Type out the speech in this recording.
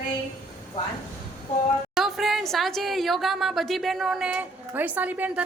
3, 1, 4. તો ફ્રેન્ડ્સ, આજે યોગામાં બધી બહેનોને વૈશાલીબેન.